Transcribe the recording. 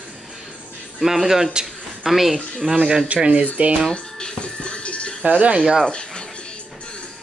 Mama gonna turn this down. Hold on, y'all.